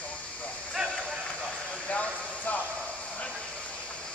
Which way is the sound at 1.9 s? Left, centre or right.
Left.